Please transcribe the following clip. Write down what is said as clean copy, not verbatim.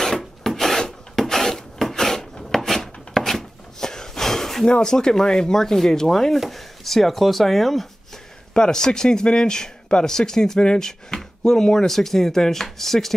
Now let's look at my marking gauge line, see how close I am. About a 16th of an inch, about a 16th of an inch, a little more than a 16th inch, 16th.